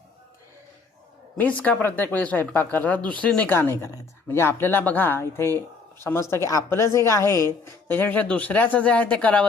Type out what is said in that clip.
मीच का प्रत्येक वेळी स्वयंपाक करायचा, दुसरीने का नाही करायचा? म्हणजे आपल्याला बघा इथे समजतं की आपलं जे आहे त्याच्यापेक्षा दुसऱ्याचं जे आहे ते करावं.